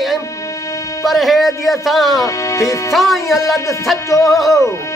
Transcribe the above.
پرهيزيءَ سان ٿي سائين لڳ سچو.